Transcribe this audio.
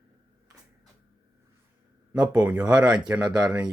Напомню, гарантія на даний.